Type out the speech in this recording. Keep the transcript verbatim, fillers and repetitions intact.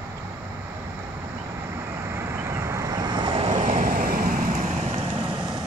(no speech)